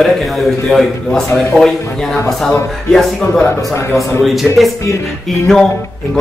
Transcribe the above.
Es que no lo viste hoy, lo vas a ver hoy, mañana, pasado, y así con todas las personas que vas al boliche. Es ir y no encontrar.